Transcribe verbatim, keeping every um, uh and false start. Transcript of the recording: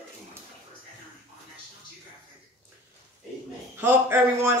Amen. Hope everyone.